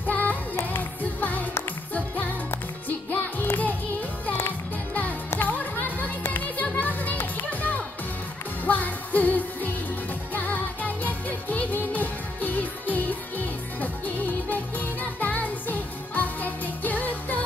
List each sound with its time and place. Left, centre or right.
0.1 s music: left
3.1 s music: left